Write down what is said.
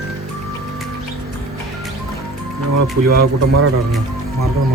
നമ്മളെ പുലിവാകക്കൂട്ടന്മാരോട് ഇറങ്ങും. മാർക്ക്.